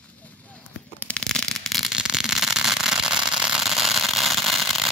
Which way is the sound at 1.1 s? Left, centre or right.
Centre.